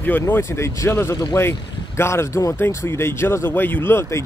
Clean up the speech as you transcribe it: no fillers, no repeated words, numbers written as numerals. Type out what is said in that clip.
Your anointing. They jealous of the way God is doing things for you. They jealous of the way you look. They